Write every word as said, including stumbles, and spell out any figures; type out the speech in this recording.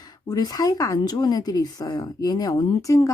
우리 사이가 안 좋은 애들이 있어요. 얘네 언젠가.